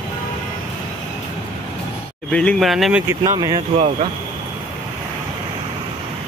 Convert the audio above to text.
Building बनाने में कितना मेहनत हुआ होगा।